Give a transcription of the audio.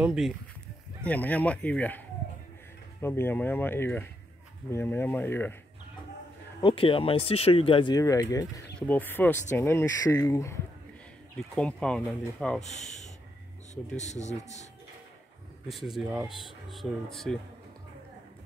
Don't be Yamayama area. Don't be Yamayama area. Be Yamayama area. Okay, I might still show you guys the area again. So, but first, let me show you the compound and the house. So this is it. This is the house. So you see.